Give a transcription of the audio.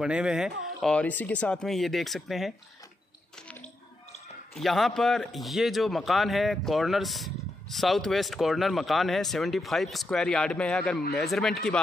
बने हुए हैं। और इसी के साथ में ये देख सकते हैं यहाँ पर ये जो मकान है corner south west corner मकान है, 75 स्क्वायर यार्ड में है। अगर मेजरमेंट की बात।